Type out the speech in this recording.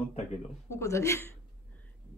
ったけど。ここだね。